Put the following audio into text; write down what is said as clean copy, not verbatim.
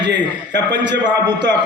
या पंचमहाभूत.